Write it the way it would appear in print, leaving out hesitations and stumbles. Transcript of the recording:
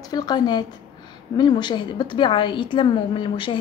في القناة من المشاهد، بالطبيعة يتلموا من المشاهد.